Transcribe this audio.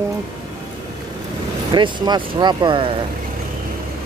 Christmas wrapper.